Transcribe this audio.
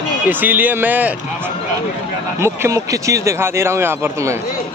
इसीलिए मैं मुख्य मुख्य चीज़ दिखा दे रहा हूँ यहाँ पर तुम्हें।